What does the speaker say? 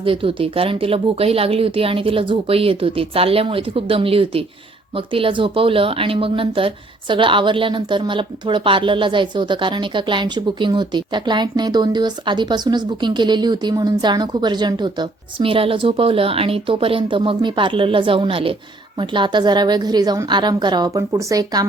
देत होती, कारण तिला भूकही लागली होती आणि तिला झोपही येत होती. चालल्यामुळे ती खूप दमली होती. मग तिला झोपवलं आणि मग नंतर सगळं आवरल्यानंतर मला थोडं पार्लरला जायचं होतं, कारण एका क्लायंटची बुकिंग होती. त्या क्लायंटने 2 दिवस आधीपासूनच बुकिंग केलेली होती, म्हणून जाणं खूप अर्जंट होतं. स्मिराला झोपवलं आणि तोपर्यंत मग मी पार्लरला जाऊन आले. म्हटलं आता जरा वेळ घरी जाऊन आराम करावा, पण पुढचं एक काम.